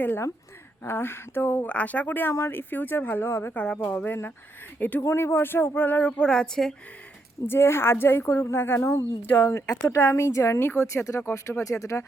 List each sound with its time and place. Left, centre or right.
0.9 s speech: left
1.6 s speech: left
6.2 s speech: centre
7.4 s speech: left